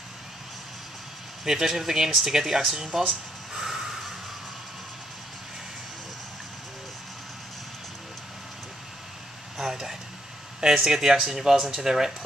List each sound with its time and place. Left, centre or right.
1.4 s speech: centre
3.5 s snort: centre
9.6 s air conditioning: centre
10.6 s speech: centre